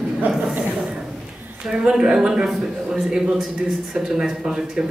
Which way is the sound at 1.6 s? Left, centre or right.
Centre.